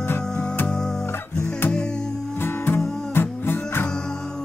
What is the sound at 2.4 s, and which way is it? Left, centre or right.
Music, left.